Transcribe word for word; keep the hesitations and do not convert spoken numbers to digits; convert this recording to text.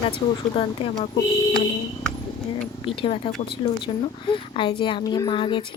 কাছে ওষুধ আনতে, আমার খুব মানে পিঠে ব্যথা করছিলো ওই জন্য। আর এই যে আমি মা গেছিলাম।